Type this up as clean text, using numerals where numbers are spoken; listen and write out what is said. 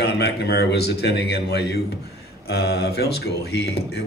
John McNamara was attending NYU film school, he